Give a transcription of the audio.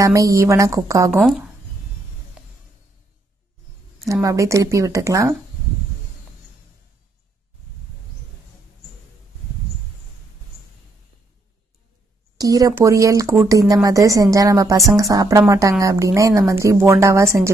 எல்லாமே ஈவனாக குக் ஆகும். நம்ம அப்படியே திருப்பி விட்டுக்கலாம். கீரை பொரியல் கூட்டு இந்த மாதிரி செஞ்சால் நம்ம பசங்க சாப்பிட மாட்டாங்க அப்படின்னா இந்த மாதிரி போண்டாவாக செஞ்சு